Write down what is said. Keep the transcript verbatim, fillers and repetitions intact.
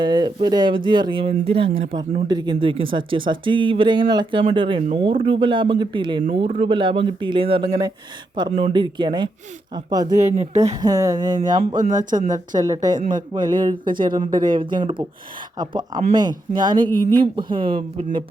ഇപ്പോൾ രേവതി പറയും, എന്തിനാ അങ്ങനെ പറഞ്ഞുകൊണ്ടിരിക്കുന്നത് ചോദിക്കും സച്ചി. സച്ചി ഇവരെ ഇങ്ങനെ ഇളക്കാൻ വേണ്ടി പറയും, എണ്ണൂറ് രൂപ ലാഭം കിട്ടിയില്ലേ, എണ്ണൂറ് രൂപ ലാഭം കിട്ടിയില്ലേ എന്ന് പറഞ്ഞിങ്ങനെ പറഞ്ഞുകൊണ്ടിരിക്കുകയാണേ. അപ്പോൾ അത് കഴിഞ്ഞിട്ട് ഞാൻ എന്നാൽ ചെന്ന ചെല്ലട്ടെ മേലൊക്കെ ചേർന്നിട്ട് രേവതി അങ്ങോട്ട് പോകും. അപ്പോൾ അമ്മേ, ഞാൻ ഇനി പിന്നെ.